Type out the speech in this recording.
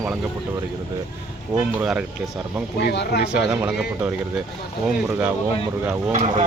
வழங்கப்பட்டு வருகிறது. ஓம் முருகா அறக்கட்டளை சார்பாக புளி சாதம் வழங்கப்பட்டு வருகிறது. ஓம் முருகா, ஓம் முருகா, ஓம் முருகா.